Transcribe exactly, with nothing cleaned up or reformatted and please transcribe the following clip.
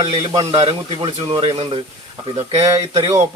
പള്ളിയിൽ ഭണ്ഡാരം കുത്തി പൊളിച്ചു എന്ന് പറയുന്നുണ്ട്. അപ്പൊ ഇതൊക്കെ ഇത്രയും.